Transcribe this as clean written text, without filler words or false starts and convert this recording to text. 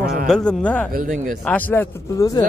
Bildimda. Bildingiz. Ashula aytib turibdi o'zi.